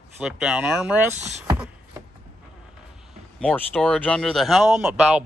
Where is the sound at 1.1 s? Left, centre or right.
Right.